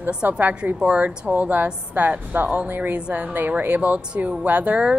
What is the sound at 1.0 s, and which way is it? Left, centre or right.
A woman's voice, right.